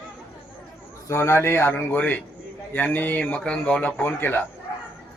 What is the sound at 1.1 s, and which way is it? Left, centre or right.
A man's voice, left.